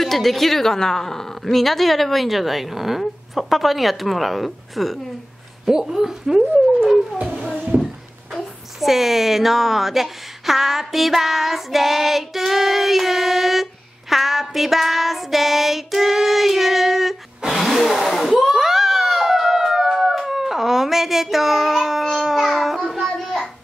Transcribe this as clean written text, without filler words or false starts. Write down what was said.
ってできるかな。みんなでやればいいんじゃないの？パパにやってもらう？お、せーので、 Happy birthday to you. Happy birthday to you. おめでとう。